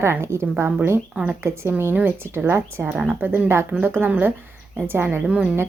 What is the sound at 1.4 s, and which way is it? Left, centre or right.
Speech, right.